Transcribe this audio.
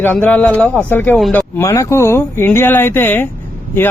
రంధ్రాలలో అసలుకే ఉండవు. మనకు ఇండియాలో అయితే ఈ